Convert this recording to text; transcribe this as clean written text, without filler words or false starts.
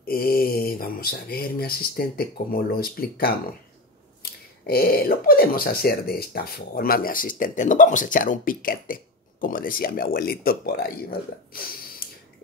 Vamos a ver, mi asistente, cómo lo explicamos. Lo podemos hacer de esta forma, mi asistente. Nos vamos a echar un piquete, como decía mi abuelito por ahí, ¿verdad?